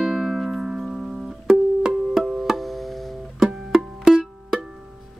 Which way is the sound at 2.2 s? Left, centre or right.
Centre.